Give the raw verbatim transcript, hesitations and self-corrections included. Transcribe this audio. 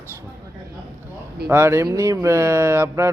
আর এমনি আহ, আপনার।